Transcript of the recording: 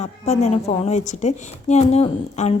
അപ്പം തന്നെ ഫോൺ വെച്ചിട്ട് ഞാൻ.